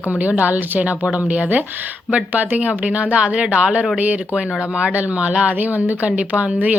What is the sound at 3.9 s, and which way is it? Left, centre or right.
Speech, right.